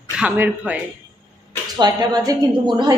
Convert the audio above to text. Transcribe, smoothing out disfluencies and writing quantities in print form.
ঘামের ভয়ে। 6টা বাজে কিন্তু মনে হয়।